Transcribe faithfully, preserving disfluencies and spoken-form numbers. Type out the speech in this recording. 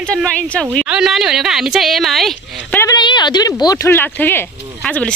नुहाइन्छ हुइ। अब नुहाउने भनेको हामी चाहिँ एमा है। पहिला पहिला यही हड्डी पनि बहुत ठुलो लाग्थ्यो कि, आजभोलि।